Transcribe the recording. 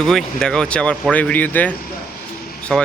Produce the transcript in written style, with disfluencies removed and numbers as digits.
দেখা হচ্ছে আবার পরের ভিডিওতে। সবাই।